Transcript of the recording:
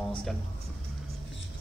En scalp.